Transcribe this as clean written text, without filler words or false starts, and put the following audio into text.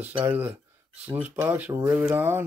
The side of the sluice box, rivet on.